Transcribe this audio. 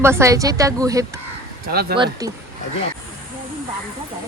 बसायचे त्या गुहेत वरती.